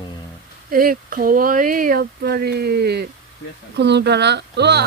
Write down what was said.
え、かわいい、やっぱり。この柄。うわ。